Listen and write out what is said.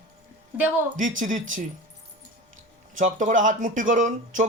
দেবো। দিচ্ছি দিচ্ছি। শক্ত করে হাত মুঠি করুন, চোখ।